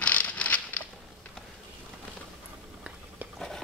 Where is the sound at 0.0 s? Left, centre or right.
Left.